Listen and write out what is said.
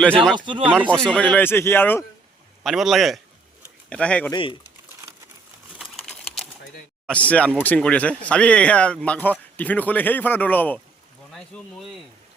ইমান কষ্ট কৰি লৈ আহিছে সি আৰু পানী বটল লাগে এটাহে আকৌ দেই। আছে, আনবক্সিং কৰি আছে। চাবি, এয়া মাংস টিফিন খুলি সেইফালে দৌৰ লগাব। বনাইছো মই।